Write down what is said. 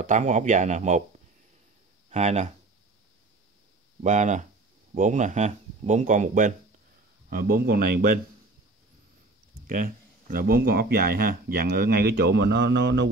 8 con ốc dài nè, 1, 2 nè, 3 nè, 4 nè ha, 4 con một bên, 4 con này một bên. Ok, là 4 con ốc dài ha, dặn ở ngay cái chỗ mà nó.